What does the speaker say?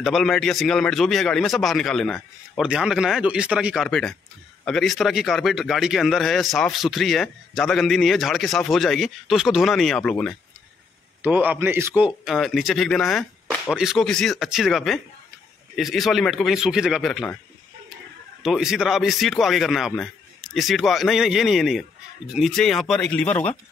Double mat या single mat जो भी है गाड़ी में, सब बाहर निकाल लेना है। और ध्यान रखना है जो इस तरह की कारपेट है, अगर इस तरह की कारपेट गाड़ी के अंदर है, साफ़ सुथरी है, ज़्यादा गंदी नहीं है, झाड़ के साफ़ हो जाएगी, तो उसको धोना नहीं है आप लोगों ने। तो आपने इसको नीचे फेंक देना है और इसको किसी अच्छी जगह पे, इस वाली मैट को कहीं सूखी जगह पे रखना है। तो इसी तरह अब इस सीट को आगे करना है आपने, इस सीट को नहीं, नहीं, ये नहीं, ये नहीं है, नीचे यहाँ पर एक लीवर होगा।